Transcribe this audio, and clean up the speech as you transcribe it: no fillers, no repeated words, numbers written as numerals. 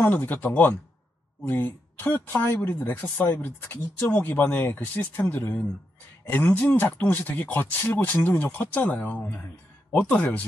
먼저 느꼈던 건 우리 토요타 하이브리드, 렉서스 하이브리드 특히 2.5 기반의 그 시스템들은 엔진 작동 시 되게 거칠고 진동이 좀 컸잖아요. 네. 어떠세요, 지금?